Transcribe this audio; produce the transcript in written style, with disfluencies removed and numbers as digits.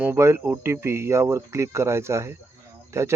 Mobile OTP यावर click करायचं आहे. त्याच्या.